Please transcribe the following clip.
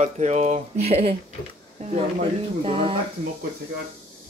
같아요. 네. 이제 엄마 유튜브 노란 딱지 먹고 제가.